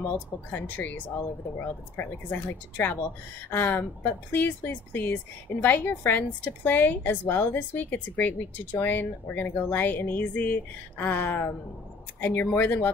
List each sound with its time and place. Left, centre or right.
0.0 s speech: left